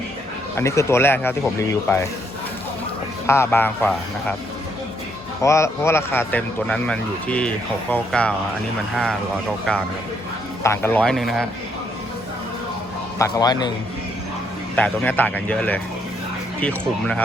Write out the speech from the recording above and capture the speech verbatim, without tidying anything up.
อันนี้คือตัวแรกครับที่ผมรีวิวไป ผ้าบางกว่านะครับ เพราะว่าเพราะว่าราคาเต็มตัวนั้นมันอยู่ที่ หกร้อยเก้าสิบเก้า อันนี้มัน ห้าร้อยเก้าสิบเก้า นะครับ ต่างกันร้อยหนึ่งนะฮะ ต่างกันร้อยหนึ่ง แต่ตรงเนี้ยต่างกันเยอะเลย ที่คุ้มนะครับ